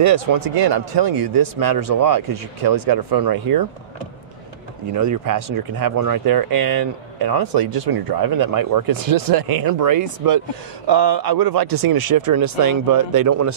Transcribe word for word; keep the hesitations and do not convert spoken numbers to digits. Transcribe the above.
This, once again, I'm telling you, this matters a lot because Kelly's got her phone right here. You know your passenger can have one right there. And, and honestly, just when you're driving, that might work. It's just a hand brace, but uh, I would have liked to see a shifter in this thing, but they don't want to.